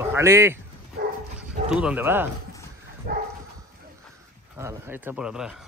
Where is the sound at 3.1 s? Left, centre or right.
Right.